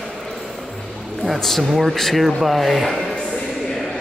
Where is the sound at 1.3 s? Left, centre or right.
Centre.